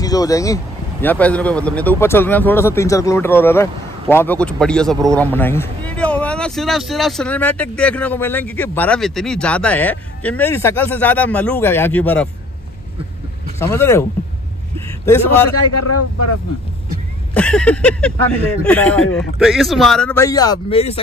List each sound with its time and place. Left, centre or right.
0.0 s speech: centre
13.6 s speech: centre
15.7 s speech: left
17.3 s speech: centre